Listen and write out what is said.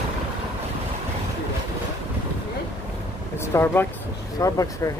Starbucks. Starbucks right